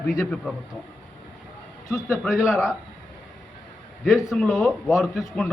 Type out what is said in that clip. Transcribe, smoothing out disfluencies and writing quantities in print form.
BJP ప్రభుత్వం. చూస్తే ప్రజలారా, దేశంలో వారు తీసుకుంటున్న.